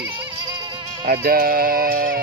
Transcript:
Ada.